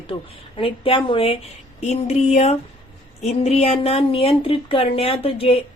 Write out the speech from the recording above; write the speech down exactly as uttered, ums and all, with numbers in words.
आणि त्यामुळे इंद्रिय इंद्रियांना नियंत्रित करण्यात जे.